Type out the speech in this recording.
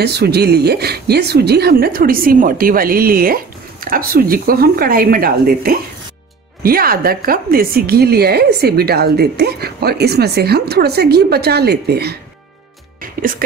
सूजी ली है, ये सूजी हमने थोड़ी सी मोटी वाली ली है। अब सूजी को हम कढ़ाई में डाल देते हैं। ये आधा कप देसी घी लिया है, इसे भी डाल देते हैं और इसमें से हम थोड़ा सा घी बचा लेते हैं। इस